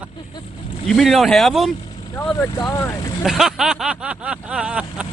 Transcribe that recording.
You mean you don't have them? No, they're gone.